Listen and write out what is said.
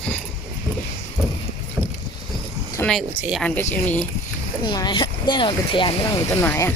ข้างในอุทยานก็จะมีต้นไม้แน่นอนอุทยานไม่ต้องมีต้นไม้อะ